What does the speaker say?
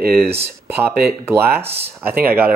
Is Pop It Glass. I think I got it